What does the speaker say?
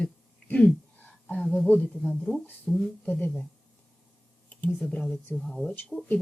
Виводити на друк суму ПДВ. Ми забрали цю галочку і